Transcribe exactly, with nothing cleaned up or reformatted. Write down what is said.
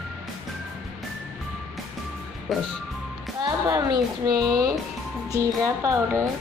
बस। अब हम इसमें जीरा पाउडर।